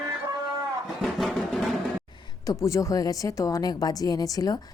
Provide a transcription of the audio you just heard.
তো পুজো হয়ে গেছে, তো অনেক বাজি এনেছিল।